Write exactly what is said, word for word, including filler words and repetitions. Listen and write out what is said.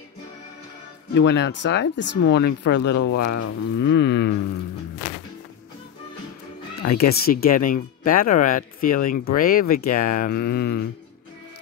You went outside this morning for a little while. Mm. I guess you're getting better at feeling brave again. Mm.